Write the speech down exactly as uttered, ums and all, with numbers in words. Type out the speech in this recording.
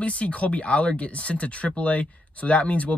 We see Kolby Allard get sent to triple A, so that means we'll